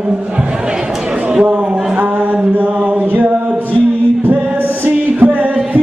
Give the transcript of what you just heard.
Won't I know your deepest secret?